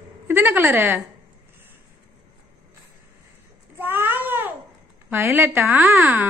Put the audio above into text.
இது என்ன கலரு? வயலட்டா?